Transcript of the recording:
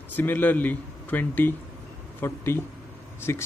Similarly, 20, 40, 60.